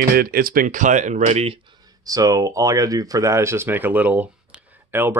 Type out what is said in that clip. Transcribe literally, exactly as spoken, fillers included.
It's been cut and ready. So all I gotta do for that is just make a little L.